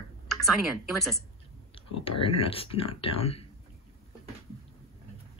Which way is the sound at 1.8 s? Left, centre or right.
Centre.